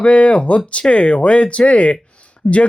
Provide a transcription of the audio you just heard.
হচ্ছে, হয়েছে যে।